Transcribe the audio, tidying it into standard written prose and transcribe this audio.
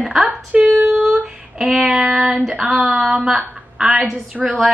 Up to, and I just realized.